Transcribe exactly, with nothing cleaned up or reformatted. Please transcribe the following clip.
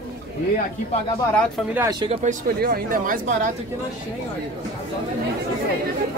E aqui pagar barato, família. Chega pra escolher, ó, ainda é mais barato que na Shein, ó.